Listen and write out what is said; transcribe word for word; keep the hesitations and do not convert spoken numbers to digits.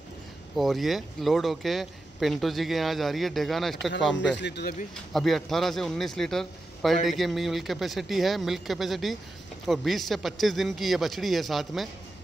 और ये लोड होके पिंटू जी के यहाँ जा रही है डेगाना स्टड फार्म पे। लीटर अभी अभी अट्ठारह से उन्नीस litre per day की मिल्क कैपेसिटी है, मिल्क कैपेसिटी। और बीस से पच्चीस दिन की ये बछड़ी है साथ में।